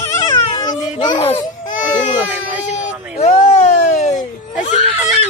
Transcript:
Yung nose. Yung nose. Ayusin mo kamay mo. Hey! Ayusin mo kamay.